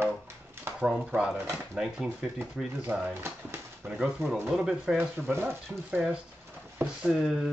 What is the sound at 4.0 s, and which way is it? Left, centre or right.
Speech, centre.